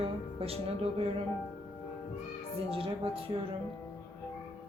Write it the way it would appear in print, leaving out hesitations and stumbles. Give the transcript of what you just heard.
Başına doluyorum. Zincire batıyorum.